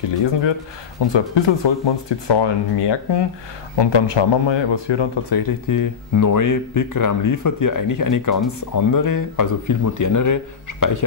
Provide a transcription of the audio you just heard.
Gelesen wird. Und so ein bisschen sollten wir uns die Zahlen merken und dann schauen wir mal, was hier dann tatsächlich die neue BigRAM liefert, die ja eigentlich eine ganz andere, also viel modernere Speicher.